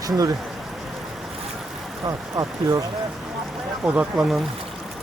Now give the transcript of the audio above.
Nuri. Atlıyor. Odaklanın.